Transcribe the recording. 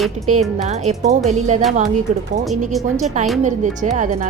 கேட்டுகிட்டே இருந்தான். எப்போவும் வெளியில தான் வாங்கி கொடுப்போம். இன்றைக்கி கொஞ்சம் டைம் இருந்துச்சு, அதனால்.